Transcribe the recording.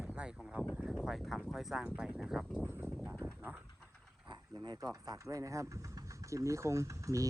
ไร่ของเราค่อยทำค่อยสร้างไปนะครับ เนาะ ยังไงก็ฝากด้วยนะครับ คลิปนี้คงมี